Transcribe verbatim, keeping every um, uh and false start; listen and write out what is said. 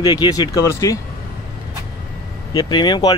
देखिए seat covers की, ये प्रीमियम क्वालिटी।